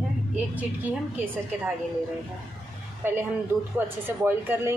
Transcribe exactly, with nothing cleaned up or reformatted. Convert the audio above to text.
एक चिटकी हम केसर के धागे ले रहे हैं। पहले हम दूध को अच्छे से बॉईल कर लेंगे।